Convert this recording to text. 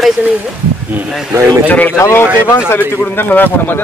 नाही, ते माणसाले तिकडून त्यांना दाखवा.